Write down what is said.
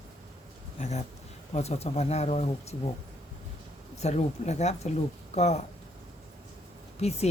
นะครับพศ 2566 สรุปนะครับสรุปก็ พิเศ